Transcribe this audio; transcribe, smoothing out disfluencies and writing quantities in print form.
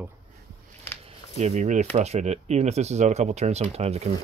You'll be really frustrated. Even if this is out a couple turns, sometimes it can